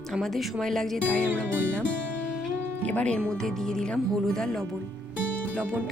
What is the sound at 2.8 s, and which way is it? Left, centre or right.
Speech, centre.